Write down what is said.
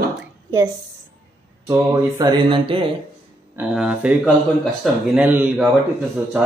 Yes. So ఈసారి ఏంటంటే ఫెవికాల్తో కష్టం, వినైల్ కాబట్టి ప్లస్.